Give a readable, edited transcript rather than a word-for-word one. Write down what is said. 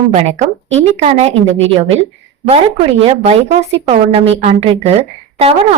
வணக்கம். இன்னைக்கான இந்த வீடியோவில் வரக்கூடிய வைகாசி பௌர்ணமி அன்றைக்கு தவறாமல்.